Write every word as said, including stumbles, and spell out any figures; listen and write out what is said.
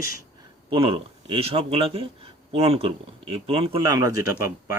পনেরো, এই সবগুলাকে পূরণ করব। এই পূরণ করলে আমরা যেটা পাই।